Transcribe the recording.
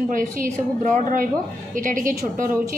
ପଳେଇ ଆସୁଛି। ଏସବୁ ବ୍ରଡ଼୍ ରହିବ, ଏଇଟା ଟିକେ ଛୋଟ ରହୁଛି।